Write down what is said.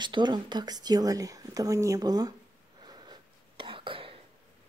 Шторам так сделали. Этого не было. Так.